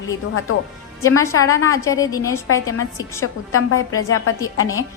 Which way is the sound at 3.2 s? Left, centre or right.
Left.